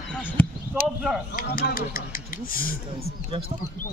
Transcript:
Dobrze!